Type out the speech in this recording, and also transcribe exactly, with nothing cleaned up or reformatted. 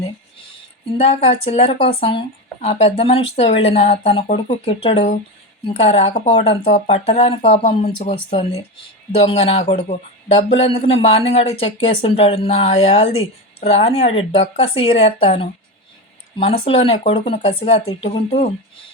ఇందాక చిల్లర కోసం ఆ పెద్దమనిషితో వెళ్ళిన తన కొడుకు కిట్టడు ఇంకా రాకపోవడంతో పట్టరాని కోపం ముంచుకొస్తోంది. దొంగ నా కొడుకు డబ్బులందుకుని మార్నింగ్ ఆడికి చెక్కేస్తుంటాడు నా యాల్ది రాని ఆడి డొక్క సీరేత్తాను. మనసులోనే కొడుకును కసిగా తిట్టుకుంటూ.